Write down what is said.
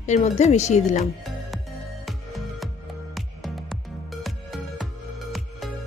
এর মধ্যে মিশিয়ে দিলাম।